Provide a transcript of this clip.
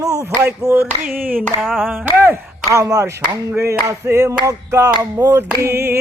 ভয় করি না, আমার সঙ্গে আছে মক্কা মদিনা।